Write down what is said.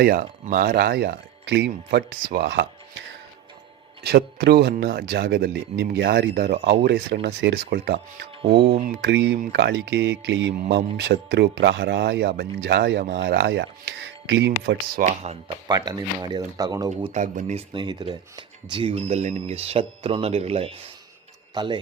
ಮಾರಾಯ ಕ್ಲೀಂ ಫಟ್ ಸ್ವಾಹ. ಶತ್ರು ಅನ್ನೋ ಜಾಗದಲ್ಲಿ ನಿಮ್ಗೆ ಯಾರಿದ್ದಾರೋ ಅವ್ರ ಹೆಸರನ್ನು ಸೇರಿಸ್ಕೊಳ್ತಾ ಓಂ ಕ್ರೀಂ ಕಾಳಿಕೆ ಕ್ಲೀಂ ಮಂ ಶತ್ರು ಪ್ರಹರಾಯ ಬಂಜಾಯ ಮಾರಾಯ ಕ್ಲೀಂ ಫಟ್ ಸ್ವಾಹ ಅಂತ ಪಠನೆ ಮಾಡಿ ಅದನ್ನು ತಗೊಂಡೋಗಿ ಹೂತಾಗಿ ಬನ್ನಿ ಸ್ನೇಹಿತರೆ. ಜೀವನದಲ್ಲಿ ನಿಮಗೆ ಶತ್ರು ಅನ್ನೋದಿರಲ್ಲ. ತಲೆ.